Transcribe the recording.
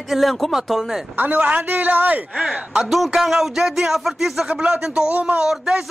Ileen kuma tolnee. Ani waxaan dhihi lahay adduunkan ha ujeedin afartiisa qiblood intuu uuma ordayso.